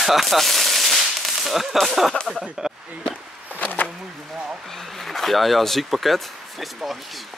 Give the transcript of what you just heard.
Ja, ziek pakket.